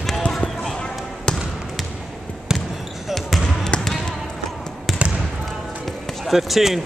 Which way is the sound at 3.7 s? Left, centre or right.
Left.